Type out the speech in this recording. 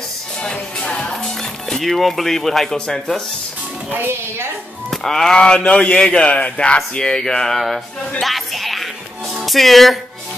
You won't believe what Heiko sent us. A Jaeger. Ah, no Jaeger. Das Jaeger. Das Jaeger. It's here.